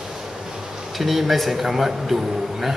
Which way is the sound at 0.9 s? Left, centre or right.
Centre.